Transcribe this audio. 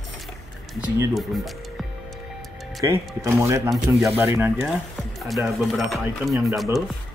Isinya 24. Oke, kita mau lihat langsung jabarin aja. Ada beberapa item yang double.